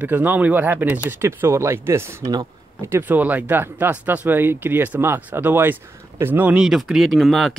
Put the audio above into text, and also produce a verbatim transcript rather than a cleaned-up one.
Because normally what happens is just tips over like this, you know, it tips over like that. That's, that's where it creates the marks. Otherwise, there's no need of creating a mark.